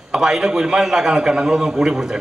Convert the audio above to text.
അപ്പൊ അതിനെ കുരുമാനുണ്ടാക്കാൻ നിൽക്കണ്ട, നിങ്ങളൊന്നും കൂടി കൊടുത്തേ.